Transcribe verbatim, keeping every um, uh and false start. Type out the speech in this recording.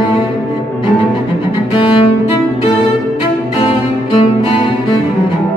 (no speech)